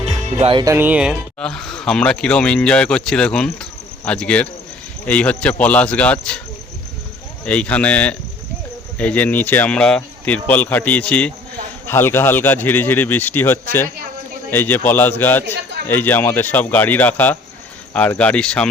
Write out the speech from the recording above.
গাড়িটা নিয়ে। আমরা কীরকম এনজয় করছি দেখুন আজকের। এই হচ্ছে পলাশ গাছ, এইখানে এই যে নিচে আমরা তিরপল খাটিয়েছি, হালকা হালকা ঝিরিঝিরি বৃষ্টি হচ্ছে। এই যে পলাশ গাছ, এই যে আমাদের সব গাড়ি রাখা, আর গাড়ির সামনে।